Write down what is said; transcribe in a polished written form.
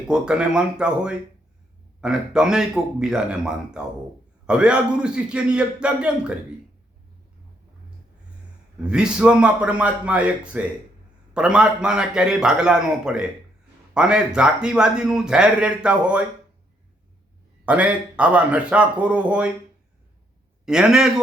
કોકને માનતા હોય અને તમે કોઈક બીજાને માનતા હો. હવે આ ગુરુ શિષ્યની એકતા કેમ કરવી? વિશ્વમાં પરમાત્મા એક છે, પરમાત્માના ક્યારેય ભાગલા ન પડે. અને જાતિવાદીનું ઝેર રેડતા હોય અને આવા નશાખોરો હોય એને જો.